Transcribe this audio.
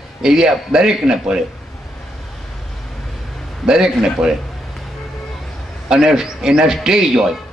એવી આ દરેકને પડે, દરેકને પડે. અને એના સ્ટેજ હોય.